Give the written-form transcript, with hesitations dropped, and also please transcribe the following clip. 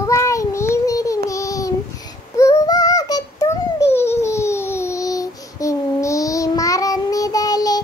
പൂവായി നീ വിരിഞ്ഞേ പൂവാകത്തുമ്പി ഇന്നീ മറന്നിതലേ.